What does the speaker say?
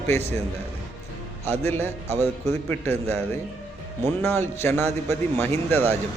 பேசியிருந்தார். அதில் அவர் குறிப்பிட்டிருந்தார், முன்னாள் ஜனாதிபதி மஹிந்த.